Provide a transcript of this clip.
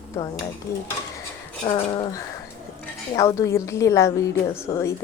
ಹಂಗಾಗಿ ಯಾವುದು ಇರಲಿಲ್ಲ ವೀಡಿಯೋಸು. ಇದು.